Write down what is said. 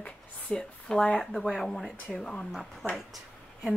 Sit flat the way I want it to on my plate. And